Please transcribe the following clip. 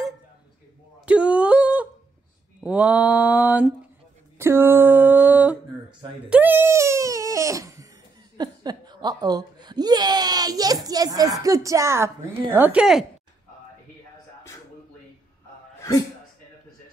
2, 1, 2, They're excited. 3. Uh-oh. Yeah, yes, yes, yes. Good job. Bring here. Okay. He has absolutely us in a position.